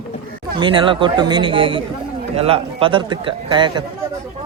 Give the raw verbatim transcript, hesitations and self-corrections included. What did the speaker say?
ಮೀನೆಲ್ಲ ಕೊಟ್ಟು ಮೀನಿಗೆ ಎಲ್ಲ ಪದಾರ್ಥಕ್ಕೆ ಕಾಯಕ.